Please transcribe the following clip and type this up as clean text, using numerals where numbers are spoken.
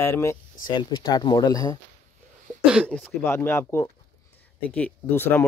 Tyre में self start model है। इसके बाद में आपको देखिए दूसरा।